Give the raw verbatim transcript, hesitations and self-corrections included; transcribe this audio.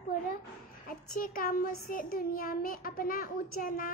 अच्छे कामों से दुनिया में अपना ऊंचा नाम।